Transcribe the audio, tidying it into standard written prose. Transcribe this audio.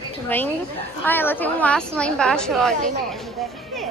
Tá vendo? Ah, ela tem um laço lá embaixo, olha.